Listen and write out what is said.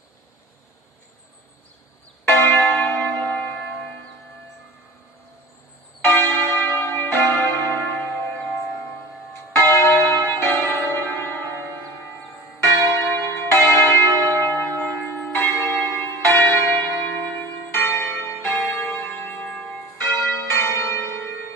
(no speech)